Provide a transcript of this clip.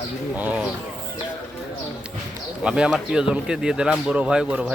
ও, আমি আমার প্রিয়জনকে দিয়ে দিলাম, বড় ভাই। বড় ভাই।